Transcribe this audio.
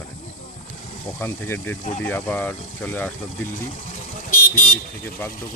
ওখান থেকে dead body আবার চলে আসলো দিল্লি, দিল্লি থেকে বাগডোগরা।